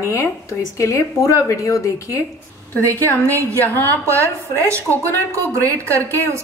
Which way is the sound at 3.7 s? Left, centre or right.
Left.